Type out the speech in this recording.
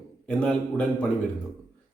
എന്നാൽ ഉടൻ പണി വരുന്നു.